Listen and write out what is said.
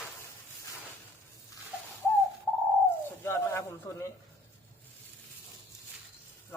สุดยอดมากครับผมสูตรนี้